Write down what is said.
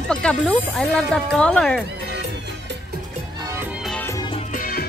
Pagka-blue, I love that color.